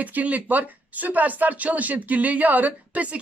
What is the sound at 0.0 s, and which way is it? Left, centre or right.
Speech, right.